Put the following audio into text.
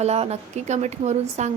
मला नक्की कमेंट करून सांगा.